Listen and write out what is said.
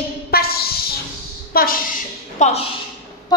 Push push push.